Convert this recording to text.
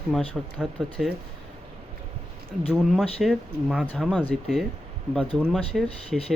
মাস অর্থাৎ হচ্ছে জুন মাসের মাঝামাঝিতে বা জুন মাসের শেষের।